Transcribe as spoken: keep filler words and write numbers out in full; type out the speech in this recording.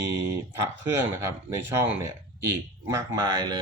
พระเครื่องนะครับในช่องเนี่ยอีกมากมายเลย